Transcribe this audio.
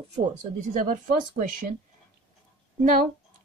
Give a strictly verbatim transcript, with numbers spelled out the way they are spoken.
four. So this is our first question. Now